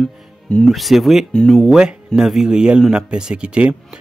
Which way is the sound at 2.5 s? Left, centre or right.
Right.